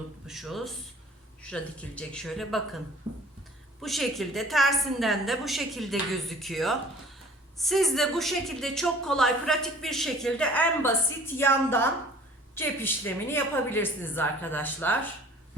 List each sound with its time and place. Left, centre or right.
0.3 s a woman's voice: centre